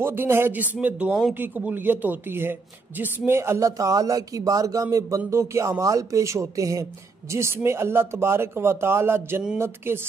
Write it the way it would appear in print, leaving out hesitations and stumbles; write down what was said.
वो दिन है जिसमें दुआओं की कबूलियत होती है, जिसमें अल्लाह ताला की बारगाह में बंदों के अमाल पेश होते हैं, जिसमें अल्लाह तबारक व तआला जन्नत के।